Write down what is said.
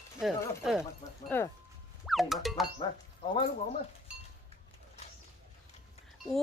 เออ เออ เออ นี่มา มา มา ออกมาลูก ออกมา